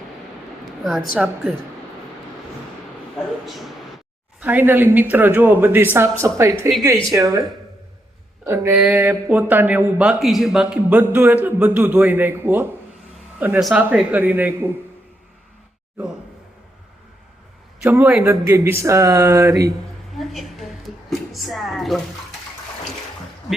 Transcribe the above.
હા, સાફ કર. કરું જ છું. ફાઇનલી મિત્ર, જો બધી સાફ સફાઈ થઈ ગઈ છે હવે અને પોતાને એવું બાકી છે. બાકી બધું એટલે બધું ધોઈ નાખ્યું હો, અને સાફે કરી નાખ્યું. જો, જમવાય નથી ગઈ બિસારી. નથી જ કરતી. સારું. જો.